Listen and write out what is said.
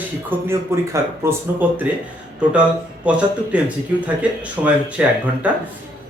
শিক্ষক নিয়োগ পরীক্ষার প্রশ্নপত্রে টোটাল 75টি এমসিকিউ থাকে, সময় হচ্ছে 1 ঘন্টা।